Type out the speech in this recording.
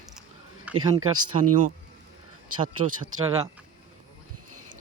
এখানকার স্থানীয় ছাত্র ছাত্রীরা।